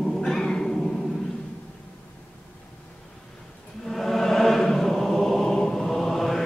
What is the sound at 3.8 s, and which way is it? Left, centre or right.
Chant, centre.